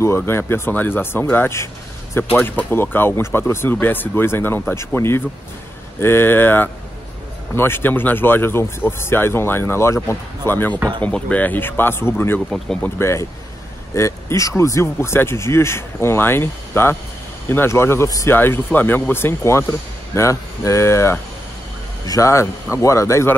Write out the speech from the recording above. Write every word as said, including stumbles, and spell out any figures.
Ganha personalização grátis. Você pode colocar alguns patrocínios, o B S dois ainda não está disponível. É, nós temos nas lojas oficiais online, na loja ponto flamengo ponto com ponto b r, espaço rubro negro ponto com ponto b r, é exclusivo por sete dias online, tá? E nas lojas oficiais do Flamengo você encontra, né? É, já agora, dez horas.